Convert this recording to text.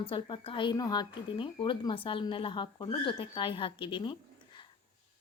ಒಂದು ಸ್ವಲ್ಪ ಕಾಯಿನೂ ಹಾಕಿದ್ದೀನಿ. ಹುರಿದ ಮಸಾಲೆನೆಲ್ಲ ಹಾಕ್ಕೊಂಡು ಜೊತೆ ಕಾಯಿ ಹಾಕಿದ್ದೀನಿ.